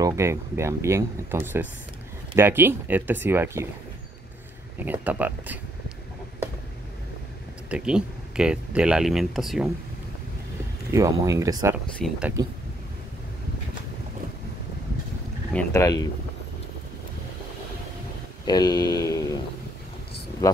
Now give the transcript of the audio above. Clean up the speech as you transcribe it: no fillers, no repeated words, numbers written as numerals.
Que vean bien. Entonces, de aquí, este sí va aquí, en esta parte. Este aquí, que es de la alimentación. Y vamos a ingresar cinta aquí. Mientras la